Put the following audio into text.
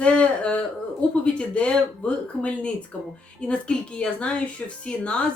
Це оповідь іде в Хмельницькому. І наскільки я знаю, що всі назви.